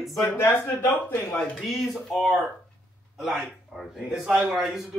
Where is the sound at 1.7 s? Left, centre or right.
Centre.